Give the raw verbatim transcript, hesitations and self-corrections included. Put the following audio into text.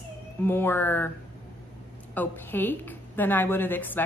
More opaque than I would have expected.